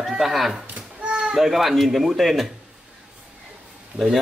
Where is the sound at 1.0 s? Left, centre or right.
Right.